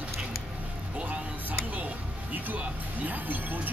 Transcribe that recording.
円。ご飯3合、肉は250。